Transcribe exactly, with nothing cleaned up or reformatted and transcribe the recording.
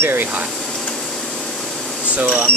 Very hot. So I'm